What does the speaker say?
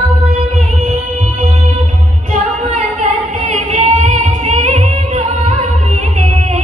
चमकत जैसे।